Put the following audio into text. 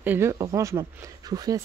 Et le rangement. Je vous fais.